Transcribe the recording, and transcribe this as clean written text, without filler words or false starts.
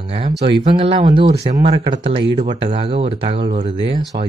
So இவங்கெல்லாம் வந்து ஒரு செம்மர கடத்தல ஈடுபட்டதாக ஒரு தகவல் வருது. ஸோ